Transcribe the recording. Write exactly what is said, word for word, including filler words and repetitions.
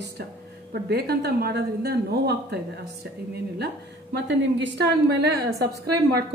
ಇಷ್ಟ, ಬಟ್ ಬೇಕಂತ ಮಾಡೋದ್ರಿಂದ ನೋವಾಗ್ತಾ ಇದೆ ಅಷ್ಟೇ, ಇನ್ನೇನಿಲ್ಲ. ಮತ್ತು ನಿಮ್ಗೆ ಇಷ್ಟ ಆದಮೇಲೆ ಸಬ್ಸ್ಕ್ರೈಬ್ ಮಾಡ್ಕೊ.